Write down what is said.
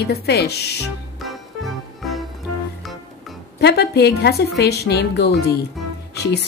The fish. Peppa Pig has a fish named Goldie. She is